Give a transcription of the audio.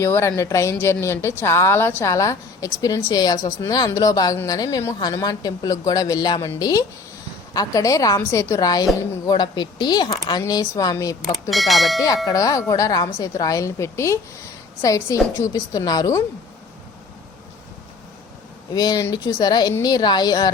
River and train journey అంటే చాలా చాలా ఎక్స్పీరియన్స్ చేయాల్సి వస్తుంది. అందులో భాగంగానే మేము హనుమాన్ టెంపుల్కి కూడా వెళ్ళామండి. అక్కడే రామసేతు రాయల్ని కూడా పెట్టి, ఆంజనేయ స్వామి భక్తుడు కాబట్టి అక్కడ కూడా రామసేతు రాయల్ని పెట్టి సైట్ సీయింగ్ చూపిస్తున్నారు. ఇవేనండి, చూసారా ఎన్ని.